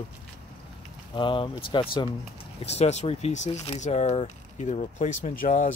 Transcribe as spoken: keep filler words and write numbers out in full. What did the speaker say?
Um, it's got some accessory pieces. These are either replacement jaws.